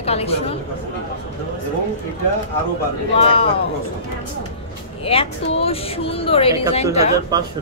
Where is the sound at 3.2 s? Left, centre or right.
Centre.